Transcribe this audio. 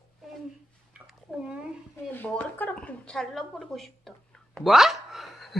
이 머리카락 좀 잘라버리고 싶다. 뭐?